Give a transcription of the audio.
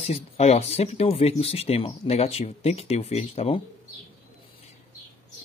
Aí, ó, sempre tem um verde no sistema, ó, negativo. Tem que ter o verde, tá bom?